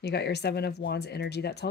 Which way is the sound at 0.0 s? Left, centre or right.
Left.